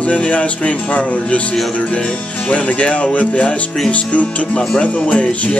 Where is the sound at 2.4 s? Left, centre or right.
Left.